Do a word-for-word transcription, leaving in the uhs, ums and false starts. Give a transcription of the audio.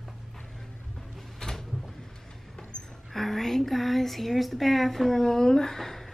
All right, guys, here's the bathroom.